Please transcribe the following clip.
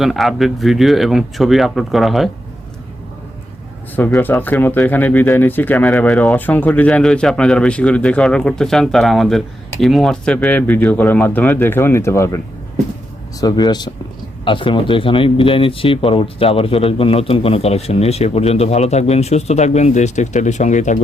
Update video এবং ছবি upload করা হয়। সো ভিউয়ার্স, আজকের মতো এখানে বিদায় নিচ্ছি। ক্যামেরার বাইরে অসংখ্য ডিজাইন রয়েছে, আপনারা যারা বেশি করে দেখে অর্ডার করতে চান তারা আমাদের ইমো হোয়াটসঅ্যাপে ভিডিও কলের মাধ্যমে দেখেও নিতে পারবেন। সো ভিউয়ার্স, আজকের মতো এখানেই বিদায় নিচ্ছি। পরবর্তীতে আবার চলে আসবো নতুন কোনো কালেকশন নিয়ে। সে পর্যন্ত ভালো থাকবেন, সুস্থ থাকবেন, দেশ টেক্সটাইলের সঙ্গেই থাকবেন।